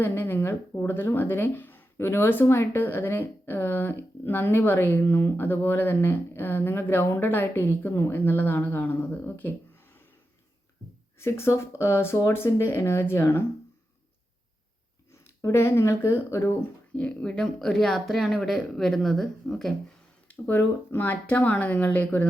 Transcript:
തന്നെ നിങ്ങൾ കൂടുതലും അതിനെ യൂണിവേഴ്സുമായിട്ട് അതിനെ നന്ദി പറയുന്നു. അതുപോലെ തന്നെ നിങ്ങൾ ഗ്രൗണ്ടഡ് ആയിട്ട് ഇരിക്കുന്നു എന്നുള്ളതാണ് കാണുന്നത്. Okay, six of സോഡ്സിന്റെ എനർജിയാണ് ഇവിടെ. നിങ്ങൾക്ക് ഒരു യാത്രയാണ് ഇവിടെ വരുന്നത്. ഓക്കെ, അപ്പോൾ ഒരു മാറ്റമാണ് നിങ്ങളിലേക്ക് വരുന്നത്.